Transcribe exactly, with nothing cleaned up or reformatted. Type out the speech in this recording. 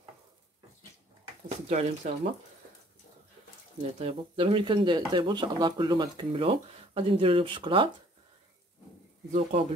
نسدو عليهم حتى هما يطيبوا. دابا ملي كنطيبوا ان شاء الله كلهم غنكملوهم، غادي نديرو لهم الشوكولاط نذوقوه.